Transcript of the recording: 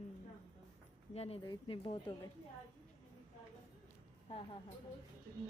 जाने दो, इतने बहुत हो गए. हाँ.